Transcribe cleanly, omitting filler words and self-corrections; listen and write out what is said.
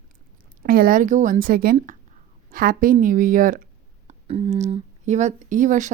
ಎಲ್ಲರಿಗೂ once again happy new year. ಇವತ್ತು ಈ ವರ್ಷ.